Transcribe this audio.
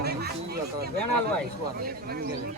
વેણાલવાય.